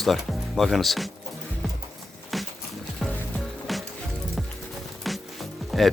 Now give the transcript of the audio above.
Dostlar, bakınız.